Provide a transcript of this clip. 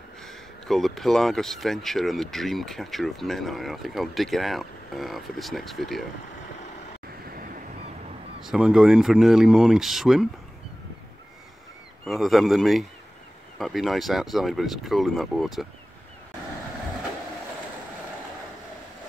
It's called the Pelagos Venture and the Dreamcatcher of Menai. I think I'll dig it out for this next video. Someone going in for an early morning swim. Rather them than me. Might be nice outside, but it's cold in that water.